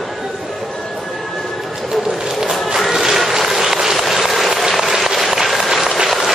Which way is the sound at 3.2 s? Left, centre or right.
Centre.